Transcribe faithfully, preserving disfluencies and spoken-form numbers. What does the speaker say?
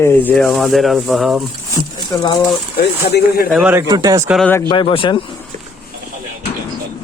এই যে আমাদের আলফাহাম। এবার একটু টেস্ট করা যাক ভাই, বসেন।